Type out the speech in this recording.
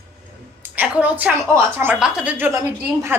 এখন হচ্ছে ও আচ্ছা, আমার বাচ্চাদের জন্য আমি ডিম ভাজি।